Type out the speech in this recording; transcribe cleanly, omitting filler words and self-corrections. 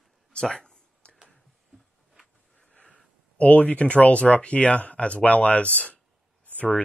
So all of your controls are up here, as well as through